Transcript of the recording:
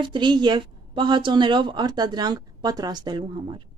Առևտրի և պահածոներով արտադրանք պատրաստելու համար։